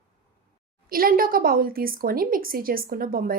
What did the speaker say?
ఇలాంటి ఒక బౌల్ తీసుకొని మిక్సీ చేసుకున్న బొంబాయి.